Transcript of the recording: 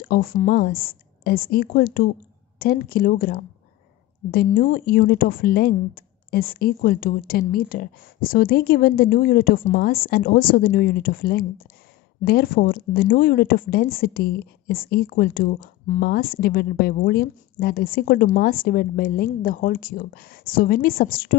Of mass is equal to 10 kilogram. The new unit of length is equal to 10 meter. So they given the new unit of mass and also the new unit of length. Therefore, the new unit of density is equal to mass divided by volume, that is equal to mass divided by length the whole cube. So when we substitute